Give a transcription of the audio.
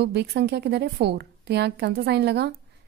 तो बिग संख्या किधर है? 4, तो यहाँ कौन सा साइन लगा?